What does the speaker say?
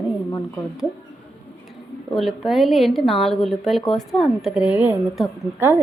ఏమనుకోవద్దు. ఉల్లిపాయలు ఏంటి 4 ఉల్లిపాయలు కోస్తే అంత గ్రేవీ అయింది. ఇంకా.